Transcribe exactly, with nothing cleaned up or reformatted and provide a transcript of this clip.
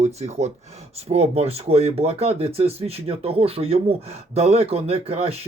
Цих от спроб морської блокади, це свідчення того, що йому далеко не краще.